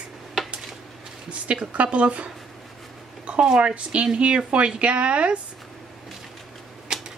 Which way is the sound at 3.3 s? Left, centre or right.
Right.